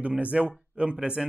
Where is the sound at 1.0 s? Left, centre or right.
Centre.